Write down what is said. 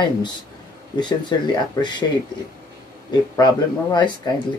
Times. We sincerely appreciate it. If problem arise, kindly